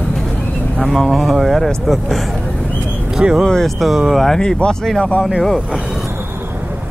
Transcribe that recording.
आमामा यार, यस्तो के हो यस्तो, हामी बस्नै नपाउने हो।